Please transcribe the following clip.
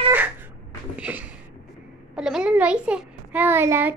Por lo menos lo hice. Hola.